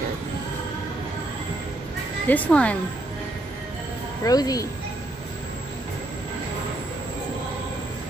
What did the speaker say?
This one. Rosie.